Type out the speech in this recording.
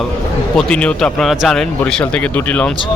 প্রতিনিয়ত আপনারা জানেন বরিশাল থেকে দুটি লঞ্চ।